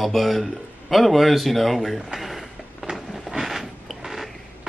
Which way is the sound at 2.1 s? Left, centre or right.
Centre.